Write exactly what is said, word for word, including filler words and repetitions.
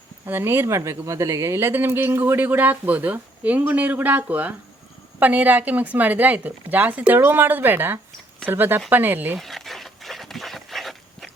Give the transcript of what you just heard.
ಅದನ್ನು ನೀರು ಮಾಡಬೇಕು ಮೊದಲಿಗೆ, ಇಲ್ಲದ್ರೆ ನಿಮಗೆ ಇಂಗು ಹುಡಿ ಕೂಡ ಹಾಕ್ಬೋದು, ಇಂಗು ನೀರು ಕೂಡ ಹಾಕುವ. ಸ್ವಲ್ಪ ನೀರು ಹಾಕಿ ಮಿಕ್ಸ್ ಮಾಡಿದರೆ ಆಯಿತು. ಜಾಸ್ತಿ ತೆಳು ಮಾಡೋದು ಬೇಡ, ಸ್ವಲ್ಪ ದಪ್ಪನೇ ಇರಲಿ.